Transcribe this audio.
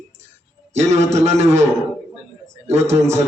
ಏನು ಇವತ್ತೆಲ್ಲ ನೀವು ಇವತ್ತು ಒಂದು.